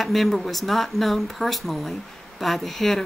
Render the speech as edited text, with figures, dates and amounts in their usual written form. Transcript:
That member was not known personally by the head of